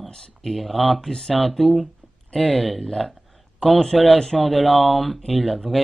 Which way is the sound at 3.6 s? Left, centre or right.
Centre.